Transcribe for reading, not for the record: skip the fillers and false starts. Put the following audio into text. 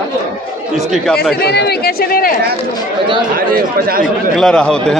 इसके क्या प्राइस? कैसे दे रहे हैं? कैसे दे रहे हैं? कलर होते हैं।